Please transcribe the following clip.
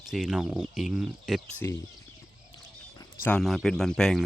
FC น้องอุ๋งอิ๋ง FC สาวน้อยเพชรบ้านแพง